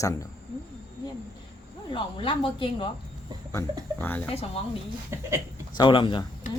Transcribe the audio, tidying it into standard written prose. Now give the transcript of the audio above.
ซั่นเนาะ เรียนโอ้ยร้องหมอลำบ่เก่งดอก มันว่าแล้ว แต่สมองดี เศร้าลำจ้ะ